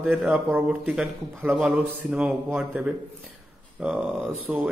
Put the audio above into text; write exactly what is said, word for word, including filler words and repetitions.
পরবর্তীকালে খুব ভালো ভালো সিনেমা উপহার দেবে। সো।